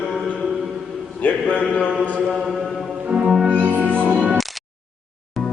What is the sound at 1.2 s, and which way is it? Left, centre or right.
Speech, left.